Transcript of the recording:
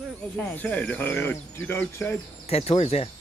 Ted. Ted. Do you know Ted? Ted Tours, yeah.